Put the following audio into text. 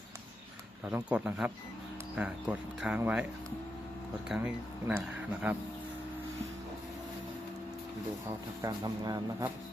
เราต้องกดนะครับ กดค้างไว้ กดค้างให้นะครับ ดูเขาทำการทำงานนะครับ